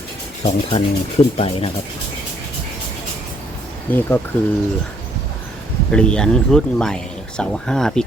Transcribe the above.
2,000 ขึ้นไปนะครับ นี่ก็คือ เหรียญรุ่นใหม่เสาห้าพิ